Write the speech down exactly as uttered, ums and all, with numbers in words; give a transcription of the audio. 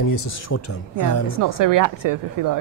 Years is short term. Um, Yeah, it's not so reactive, if you like.